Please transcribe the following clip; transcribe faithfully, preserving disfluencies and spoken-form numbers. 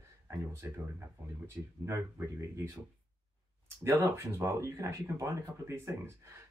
and you're also building that volume, which is you know, really, really useful. The other option as well, you can actually combine a couple of these things.